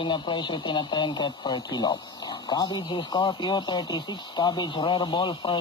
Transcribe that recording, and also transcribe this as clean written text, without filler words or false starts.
Nga presyo tinateng ket per kilo. Cabbage Scorpio 36, cabbage rare ball.